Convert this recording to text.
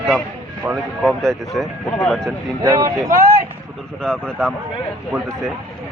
দাম অনেক কম চাইতেছে, দেখতে পাচ্ছেন। তিনটা হচ্ছে 1700 টাকা করে দাম বলতেছে।